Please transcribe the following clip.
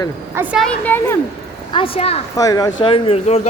Aşağı inelim. Aşağı. Hayır, aşağı inmiyoruz. Orada.